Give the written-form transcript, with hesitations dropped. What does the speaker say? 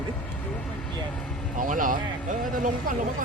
เอางั้นเหรอ เออจะลงก่อนลงมาก่อน